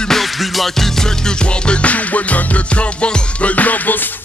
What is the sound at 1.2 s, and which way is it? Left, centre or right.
Music, left.